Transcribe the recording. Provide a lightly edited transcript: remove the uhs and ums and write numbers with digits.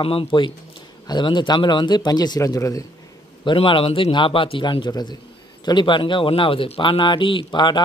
காமம், பொய். அதை வந்து தமிழை வந்து பஞ்சசீலம்னு சொல்கிறது, பெருமாளை வந்து ஞாபாத்திலான்னு சொல்கிறது. சொல்லி பாருங்கள். ஒன்றாவது பானாடி பாடா.